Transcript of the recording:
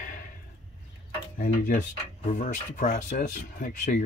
And you just reverse the process. Make sure your